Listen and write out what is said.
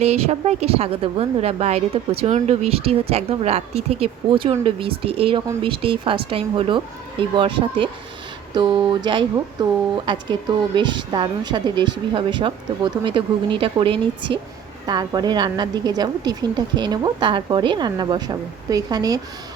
সবাইকে স্বাগত। বন্ধুরা, বাইরে তো প্রচণ্ড বৃষ্টি হচ্ছে, একদম রাত্রি থেকে প্রচণ্ড বৃষ্টি। এই রকম বৃষ্টি এই ফার্স্ট টাইম হলো এই বর্ষাতে। তো যাই হোক, তো আজকে তো বেশ দারুণ স্বাদের রেসিপি হবে সব। তো প্রথমে তো ঘুগনিটা করে নিচ্ছি, তারপরে রান্নার দিকে যাব, টিফিনটা খেয়ে নেবো, তারপরে রান্না বসাবো। তো এখানে